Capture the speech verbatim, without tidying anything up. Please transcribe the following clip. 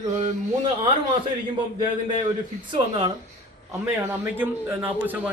മൂന്ന് ആറ് മാസം ഇരിക്കുമ്പം അദ്ദേഹത്തിന്റെ ഒരു ഫിക്സ് വന്നതാണ്. അമ്മയാണ്, അമ്മയ്ക്കും നാൽപ്പത് ശതമാനം.